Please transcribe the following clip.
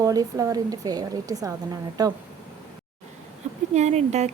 കോളിഫ്ലവറിന്റെ favourite സാധനമാണ് കേട്ടോ. അപ്പം ഞാൻ ഉണ്ടാക്കി.